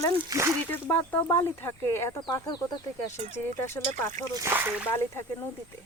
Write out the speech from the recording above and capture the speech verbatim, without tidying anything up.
ঝিরিতে বা তো বালি থাকে, এত পাথর কোথা থেকে আসে? ঝিরিতে আসলে পাথরও থাকে, বালি থাকে নদীতে।